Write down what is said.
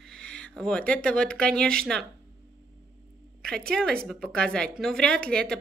Вот, это вот, конечно, хотелось бы показать, но вряд ли это